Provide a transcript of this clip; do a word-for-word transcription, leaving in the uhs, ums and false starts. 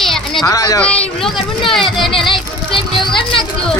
અને હારા જાવ. દીપકભાઈ બ્લોગર બનાવે તો એને લાઈક, સબસ્ક્રાઇબ ને એવું કરી નાખજો.